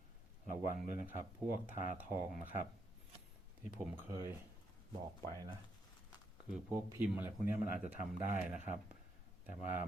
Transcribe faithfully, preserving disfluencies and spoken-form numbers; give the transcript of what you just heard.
ระวังด้วยนะครับ พวกทาทองนะครับ ที่ผมเคยบอกไปนะ คือพวกพิมพ์อะไรพวกนี้มันอาจจะทำได้นะครับ แต่ว่า